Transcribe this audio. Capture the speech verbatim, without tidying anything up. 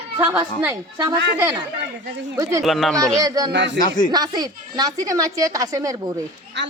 সাবাস নাই, সাবাস দেয় না, বুঝছেন? নাম বলেন। নাসির, নাসিরে মারছে কাশেমের বোরে।